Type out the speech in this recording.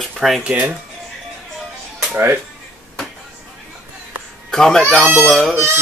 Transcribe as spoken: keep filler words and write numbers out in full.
Prank in, right? Comment down below if